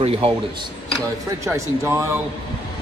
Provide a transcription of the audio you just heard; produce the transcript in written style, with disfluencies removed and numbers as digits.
Three holders. So thread chasing dial.